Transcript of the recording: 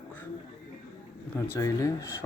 আপনার চাইলে।